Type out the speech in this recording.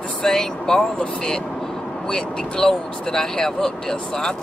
The same ball effect with the globes that I have up there. So I